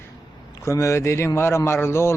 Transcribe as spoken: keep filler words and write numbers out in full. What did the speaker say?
Kömek edeliň bara Maryly.